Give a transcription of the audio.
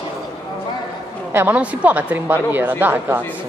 Ma non si può mettere in barriera, dai, cazzo.